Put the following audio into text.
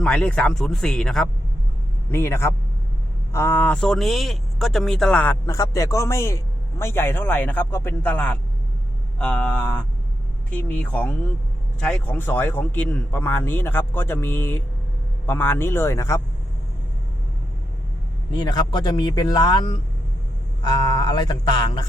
หมายเลข 304 นะครับ นี่นะครับ โซนนี้ก็จะมีตลาดนะครับ แต่ก็ไม่ใหญ่เท่าไหร่นะครับ ก็เป็นตลาด ที่มีของใช้ของสอยของกินประมาณนี้นะครับ ก็จะมี ประมาณนี้เลยนะครับ นี่นะครับก็จะมีเป็นร้าน อะไรต่างๆนะค